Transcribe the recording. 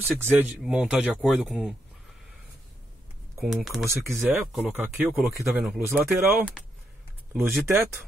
Se você quiser montar de acordo com o que você quiser, colocar aqui, eu coloquei, tá vendo, luz lateral, luz de teto.